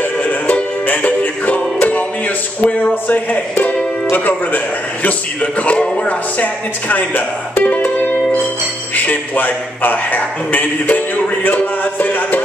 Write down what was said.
And if you call me a square, I'll say, hey, look over there. You'll see the car where I sat, and it's kinda shaped like a hat. And maybe then you'll realize that I'd